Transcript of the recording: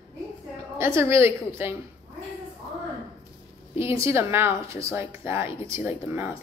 That's a really cool thing. Why is this on? You can see the mouth just like that. You can see like the mouth.